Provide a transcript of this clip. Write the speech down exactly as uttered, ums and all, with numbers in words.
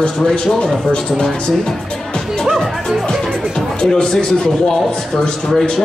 First to Rachel and a first to Maxie. eight oh six is the waltz, first to Rachel.